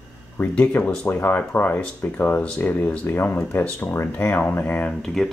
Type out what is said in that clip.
Ridiculously high priced because it is the only pet store in town, and to get